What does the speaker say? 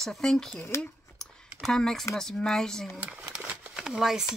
So thank you. Pam makes the most amazing lacy